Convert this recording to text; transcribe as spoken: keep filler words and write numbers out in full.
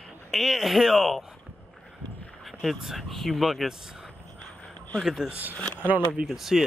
Ant hill. It's humongous. Look at this. I don't know if you can see it.